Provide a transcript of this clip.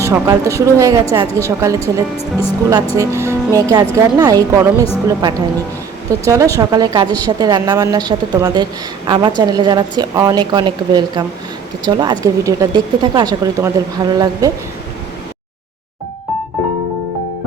সকাল তো শুরু হয়ে গেছে। আজকে সকালে ছেলে স্কুল আছে, মেয়েকে আজকে আর না এই গরমে স্কুলে পাঠায়নি। তো চলো সকালে কাজের সাথে রান্নাবান্নার সাথে তোমাদের আমার চ্যানেলে জানাচ্ছি অনেক অনেক welcome. তো চলো আজকের ভিডিওটা দেখতে থাকো, আশা করি তোমাদের ভালো লাগবে।